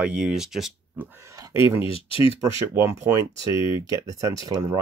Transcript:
I even used a toothbrush at one point to get the tentacle in the right